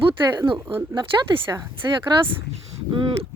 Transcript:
Бути, ну, навчатися — це якраз.